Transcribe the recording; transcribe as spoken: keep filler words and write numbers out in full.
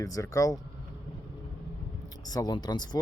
Дзеркал, салон трансформ.